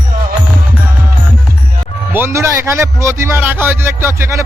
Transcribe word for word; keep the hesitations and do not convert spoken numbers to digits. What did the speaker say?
বন্ধুরা, এখানে প্রতিমা রাখা হয়েছে দেখতে পাচ্ছ এখানে।